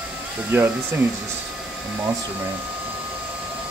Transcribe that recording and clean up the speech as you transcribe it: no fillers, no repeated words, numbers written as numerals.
But yeah, this thing is just a monster, man.